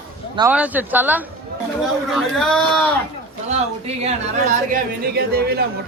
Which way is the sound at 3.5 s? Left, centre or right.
Centre.